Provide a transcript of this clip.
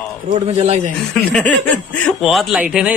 Road में जला जाएंगे। बहुत लाइट है ना।